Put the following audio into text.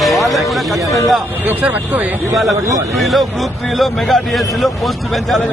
వాళ్ళకు కూడా ఖచ్చితంగా ఇవాళ గ్రూప్ 2లో మెగా డిఎస్సీలో పోస్టులు పెంచాలని.